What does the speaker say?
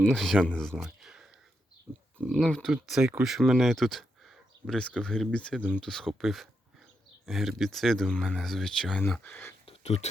Ну, я не знаю. Ну, тут цей кущ у мене я тут бризкав гербіцидом, то схопив гербіцидом у мене, звичайно. То тут.